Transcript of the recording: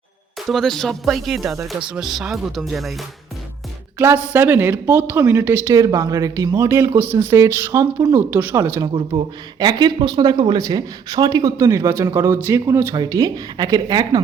তোমাদের সবাইকে দাদার ক্লাসরুমে স্বাগতম জানাই। ক্লাস 7-এর প্রথম ইউনিট টেস্টের বাংলার একটি model question set সম্পূর্ণ উত্তর সহ আলোচনা করব। একের প্রশ্ন দেখো বলেছে, সঠিক উত্তর নির্বাচন করো যে কোনো ছয়টি। একের 1 নম্বর।